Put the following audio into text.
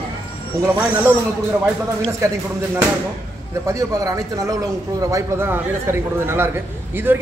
உங்களை மாதிரி நல்ல உள்ளவங்களுக்கு கொடுக்குற வாய்ப்பில் தான் வீனஸ் கேட்டரிங் கொடுக்குறது நல்லாயிருக்கும். இந்த பதிவை பார்க்குற அனைத்து நல்ல உள்ளவங்க கொடுக்குற வாய்ப்பில் தான் வீனஸ் கேட்டரிங் கொடுக்குறது நல்லாயிருக்கு. இது வரைக்கும்.